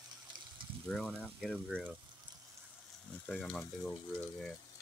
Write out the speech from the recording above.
Grilling out Ghetto Grill. Looks like I got my big old grill there.